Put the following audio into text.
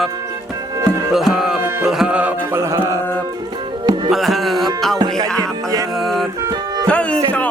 บ เปลบเปลบเปลบ เปลบเอา ก็เย็นเย็น ตึง